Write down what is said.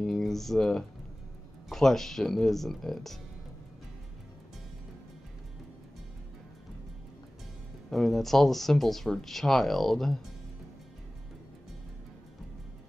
Question, isn't it? I mean, that's all the symbols for child.